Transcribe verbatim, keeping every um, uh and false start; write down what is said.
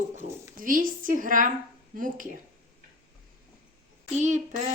Цукру, двісті грам муки. І